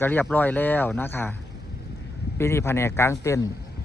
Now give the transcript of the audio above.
ก็เรียบร้อยแล้วนะคะ ปีนี้แผนกกางเต็นท์